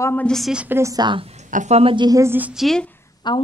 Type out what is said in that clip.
Forma de se expressar, a forma de resistir a um